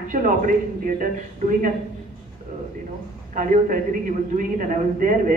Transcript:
Actual operation theatre doing a cardio surgery. He was doing it and I was there.